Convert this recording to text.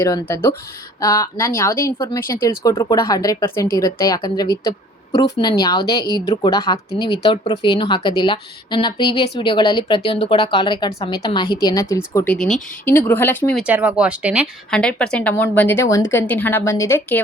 ಇರುವಂಥದ್ದು. ನಾನು ಯಾವುದೇ ಇನ್ಫಾರ್ಮೇಷನ್ ತಿಳಿಸ್ಕೊಟ್ರು ಕೂಡ 100% ಇರುತ್ತೆ. ಯಾಕಂದರೆ ವಿತ್ ಪ್ರೂಫ್ ನಾನು ಯಾವುದೇ ಇದ್ದರೂ ಕೂಡ ಹಾಕ್ತೀನಿ, ವಿತೌಟ್ ಪ್ರೂಫ್ ಏನೂ ಹಾಕೋದಿಲ್ಲ. ನನ್ನ ಪ್ರೀವಿಯಸ್ ವೀಡಿಯೋಗಳಲ್ಲಿ ಪ್ರತಿಯೊಂದು ಕೂಡ ಕಾಲ್ ರೆಕಾರ್ಡ್ ಸಮೇತ ಮಾಹಿತಿಯನ್ನು ತಿಳಿಸ್ಕೊಟ್ಟಿದ್ದೀನಿ. ಇನ್ನು ಗೃಹಲಕ್ಷ್ಮಿ ವಿಚಾರವಾಗೂ ಅಷ್ಟೇ, 100% ಅಮೌಂಟ್ ಬಂದಿದೆ, ಒಂದು ಕಂತಿನ ಹಣ ಬಂದಿದೆ. ಕೇವಲ.